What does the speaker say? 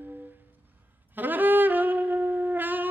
(no speech)